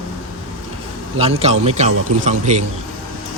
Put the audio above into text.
ร้านเก่าไม่เก่าอ่ะคุณฟังเพลง